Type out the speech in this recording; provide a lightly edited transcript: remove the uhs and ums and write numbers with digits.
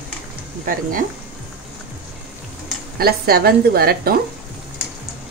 பாருங்க, நல்லா செவந்து வரட்டும்.